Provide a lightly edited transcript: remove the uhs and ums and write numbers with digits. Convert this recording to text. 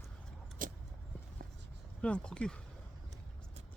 그냥 거기.